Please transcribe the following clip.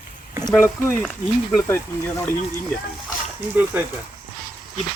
ಬೆಳಕು ಹಿಂಗೆ ಬೀಳ್ತೈತೆ, ಹಿಂಗೆ ನೋಡಿ, ಹಿಂಗೆ ಹಿಂಗೆ ಹಿಂಗೆ ಬೀಳ್ತೈತೆ ಇದು.